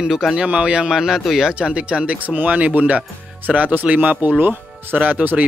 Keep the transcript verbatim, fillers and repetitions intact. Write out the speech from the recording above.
Indukannya mau yang mana tuh ya? Cantik-cantik semua nih Bunda. seratus lima puluh, seratus ribu.